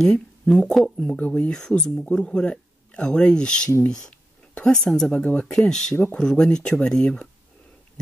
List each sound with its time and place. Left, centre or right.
0.0 s speech: centre
0.9 s speech: left
1.3 s speech: centre
4.7 s speech: centre
5.1 s speech: centre